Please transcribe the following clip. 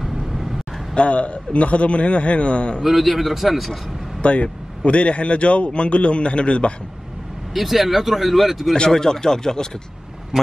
بناخذهم من هنا الحين. بنوديهم عند ركسان نسلخ. طيب وذيلي الحين لا جو ما نقول لهم ان إحنا بنذبحهم. اي بس يعني لا تروح للولد تقول شوي جاك جاك جاك اسكت. ما.